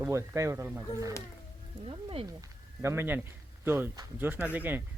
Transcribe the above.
તો બોલ, કઈ હોટલમાં જમવા જવાનું? ગમે ને. ગમે ત્યાં નહીં. તો જોશના જે કે.